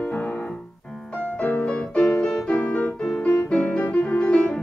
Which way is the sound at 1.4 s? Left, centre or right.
Left.